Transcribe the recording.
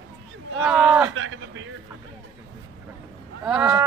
Ah! Back at the beer.